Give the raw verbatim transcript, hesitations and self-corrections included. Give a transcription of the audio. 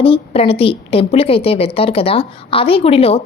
అని ప్రణతి టెంపుల్కైతే వెళ్తారు కదా, అదే గుడిలో.